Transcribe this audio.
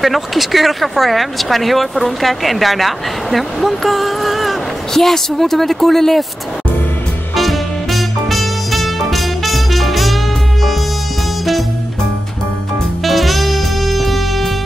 Ik ben nog kieskeuriger voor hem, dus we gaan heel even rondkijken en daarna naar Mongkok. Yes, we moeten met de coole lift.